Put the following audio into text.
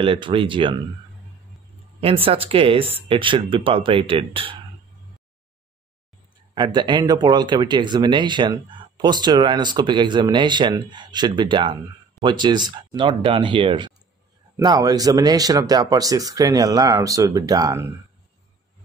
Region. In such case, it should be palpated. At the end of oral cavity examination, posterior rhinoscopic examination should be done, which is not done here. Now, examination of the upper six cranial nerves will be done.